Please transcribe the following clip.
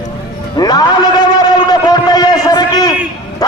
నాలుగవ రౌండ్ పూర్తయ్యేసరికి.